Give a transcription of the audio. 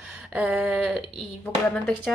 I w ogóle będę chciała.